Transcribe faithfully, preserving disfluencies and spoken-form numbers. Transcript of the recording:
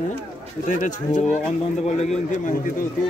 यता यता छुन्छ। अन्त अन्त बल्ल के हुन्थ्यो माथि त्यो।